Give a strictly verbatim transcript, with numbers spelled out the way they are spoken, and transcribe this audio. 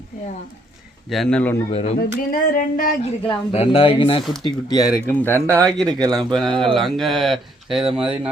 ஜன்னல் ஒன்று வரும். எப்படின்னா ரெண்டாக்கி இருக்கலாம். ரெண்டாக்கினா குட்டி குட்டியாக இருக்கும். ரெண்டாக்கி இருக்கலாம். இப்போ நாங்கள் அங்கே செய்த மாதிரி.